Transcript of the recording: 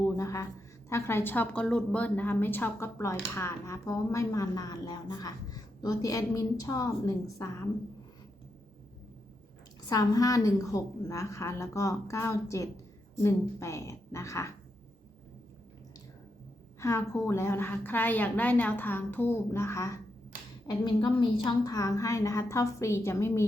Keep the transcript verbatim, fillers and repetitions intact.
นะคะ ถ้าใครชอบก็รูดเบิ้ลนะคะ ไม่ชอบก็ปล่อยผ่านนะคะ เพราะไม่มานานแล้วนะคะ ตัวที่แอดมินชอบ หนึ่ง สาม สาม ห้า หนึ่ง หก นะคะ แล้วก็ เก้า เจ็ด หนึ่ง แปด นะคะ ห้าคู่แล้วนะคะ ใครอยากได้แนวทางธูปนะคะ แอดมินก็มีช่องทางให้นะคะ ถ้าฟรีจะไม่มี